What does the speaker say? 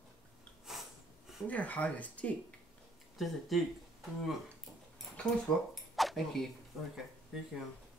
Look at hard as stick. This is dick. Can we swap? Thank you. Okay, thank you.